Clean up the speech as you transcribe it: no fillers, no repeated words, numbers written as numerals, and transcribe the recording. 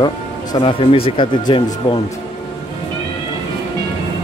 Σαν να θυμίζει κάτι James Bond.